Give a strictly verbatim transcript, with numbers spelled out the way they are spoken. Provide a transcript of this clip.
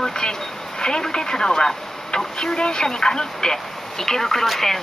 うち西武鉄道は特急電車に限って池袋線。